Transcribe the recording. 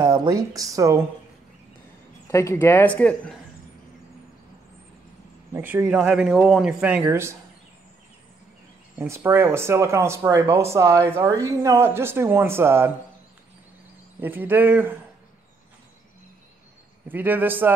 leaks. So take your gasket, make sure you don't have any oil on your fingers, and spray it with silicone spray both sides, or you know what, just do one side. If you do this side,